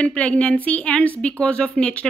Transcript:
Pregnancy ends because of natural.